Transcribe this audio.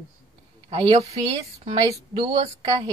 Aí eu fiz mais duas carreiras.